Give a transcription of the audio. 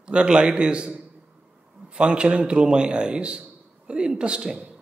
That light is functioning through my eyes. Very interesting.